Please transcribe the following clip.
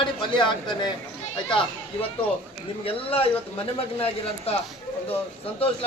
ಬಲಿ ಆಗ್ತಾನೆ, ಆಯ್ತಾ? ಇವತ್ತು ನಿಮಗೆಲ್ಲ ಇವತ್ತು ಮನೆ ಮಗನಾಗಿರೋಂಥ ಒಂದು ಸಂತೋಷ್.